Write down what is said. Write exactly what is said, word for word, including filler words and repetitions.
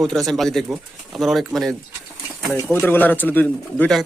কবুতর আছে, আমি বাজি দেখবো। আপনার অনেক মানে মানে কবুতরগুলার হচ্ছে দুই দুইটা।